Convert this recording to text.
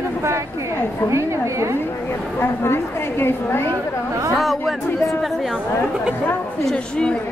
Een paar keer heen en weer. En voor u, kijk even mee. Ah ouais, super bien. Je te jure.